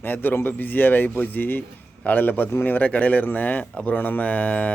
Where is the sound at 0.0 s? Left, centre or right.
Left.